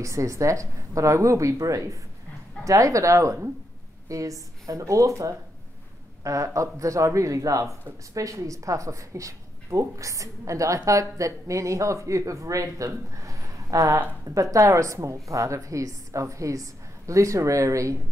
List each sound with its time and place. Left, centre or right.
0.0 s a woman's voice: right